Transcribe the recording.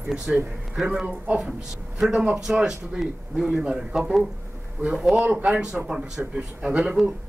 It's a criminal offense. Freedom of choice to the newly married couple with all kinds of contraceptives available.